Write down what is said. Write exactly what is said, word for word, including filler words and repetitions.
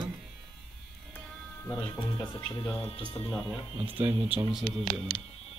Na razie komunikacja przebiega czysto binarnie. A tutaj włączamy sobie tą diodę.